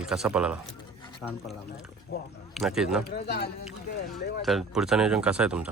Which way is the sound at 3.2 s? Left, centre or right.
Left.